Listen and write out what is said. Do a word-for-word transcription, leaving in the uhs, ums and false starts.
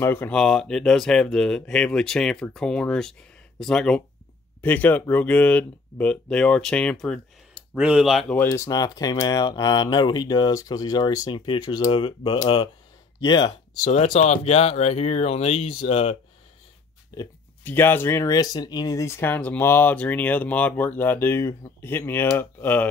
Smoking hot. It does have the heavily chamfered corners. It's not going to pick up real good, but they are chamfered. Really like the way this knife came out. I know he does because he's already seen pictures of it. But uh, yeah, so that's all I've got right here on these. Uh, if you guys are interested in any of these kinds of mods or any other mod work that I do, hit me up. Uh,